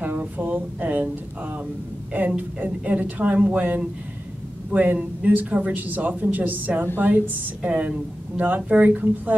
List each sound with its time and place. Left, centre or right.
0.0 s a woman's voice: right
7.6 s speech: right